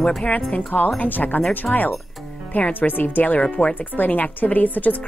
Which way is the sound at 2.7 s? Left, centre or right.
Left.